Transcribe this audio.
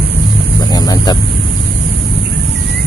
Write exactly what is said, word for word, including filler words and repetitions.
Kabarnya mantap.